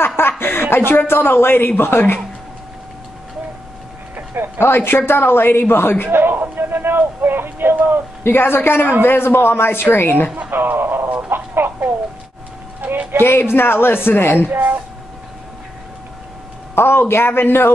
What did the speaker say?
I tripped on a ladybug. Oh, I tripped on a ladybug. No, no, no, no. Leave me alone. You guys are kind of invisible on my screen. Oh. Gabe's not listening. Oh, Gavin, no.